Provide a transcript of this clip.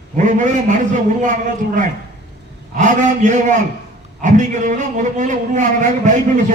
முதல்ல மனுஷன் உருவானதா சொல்றாங்க. ஆதாம் ஏவாள் அப்படிங்கிறது தான் முதல்ல உருவானதாக பைபிள்.